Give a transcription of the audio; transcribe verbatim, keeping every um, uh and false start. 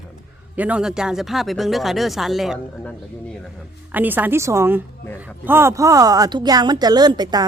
เดี๋ยวน้องจานจะพาไปเบิ่งเด้อค่ะเด้อศาลแรก ตอนอันนั้นก็อยู่นี่แหละครับ อันนี้ศาลที่สอง แม่นครับ พ่อพ่ออ่ะทุกอย่างมันเจริญไปตาม